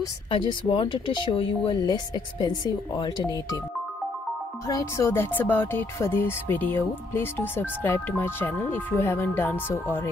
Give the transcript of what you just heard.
I just wanted to show you a less expensive alternative. Alright, so that's about it for this video. Please do subscribe to my channel if you haven't done so already.